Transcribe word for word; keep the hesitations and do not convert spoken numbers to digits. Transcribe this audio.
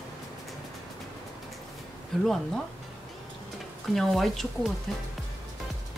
별로 안 나? 그냥 화이트 초코 같아.